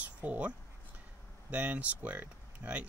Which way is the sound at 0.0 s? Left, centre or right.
Centre.